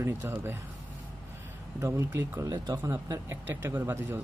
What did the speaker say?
নিতে হবে। Double click করলে তখন আপনার একটা একটা করে বাতি।